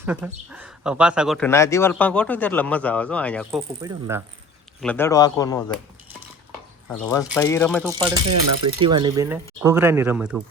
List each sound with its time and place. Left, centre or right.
0.0 s speech: centre
3.8 s speech: centre
4.8 s speech: centre
6.8 s speech: centre
7.9 s speech: centre
8.3 s speech: right
8.8 s speech: centre